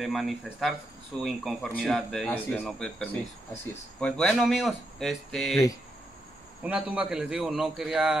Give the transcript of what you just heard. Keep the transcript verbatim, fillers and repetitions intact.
De manifestar su inconformidad de ellos Sí, así es. de no pedir permiso. Sí, así es. Pues bueno, amigos, este, Sí. una tumba que les digo, no quería.